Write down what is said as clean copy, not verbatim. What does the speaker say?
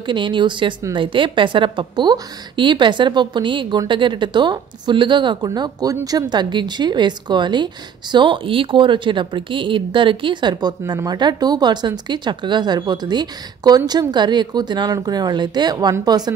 నేను యూస్ చేస్తుంది అయితే పెసరపప్పు. ఈ పెసరపప్పుని గుంటగరిటతో ఫుల్గా కాకుండా కొంచెం తగ్గించి వేసుకోవాలి. సో ఈ కూర వచ్చేటప్పటికి ఇద్దరికి సరిపోతుంది అనమాట. 2 పర్సన్స్కి చక్కగా సరిపోతుంది. కొంచెం కర్రీ ఎక్కువ తినాలనుకునే వాళ్ళైతే 1 పర్సన్.